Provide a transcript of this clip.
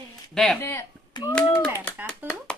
Dyer. വീണ്ടും Dyer. കാത്തു.